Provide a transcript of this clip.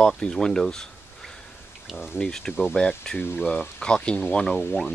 Caulk these windows. Needs to go back to caulking 101.